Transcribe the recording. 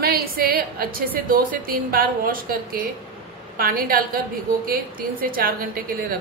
मैं इसे अच्छे से 2 से 3 बार वॉश करके पानी डालकर भिगो के 3 से 4 घंटे के लिए रख।